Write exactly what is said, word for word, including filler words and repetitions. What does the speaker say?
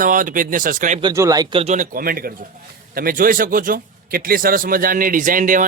નવા હોય તો પેજને સબસ્ક્રાઇબ કરજો, લાઇક કરજો અને કોમેન્ટ કરજો. તમે જોઈ શકો છો કેટલી સરસ મજાની ડિઝાઇન રહેવાની.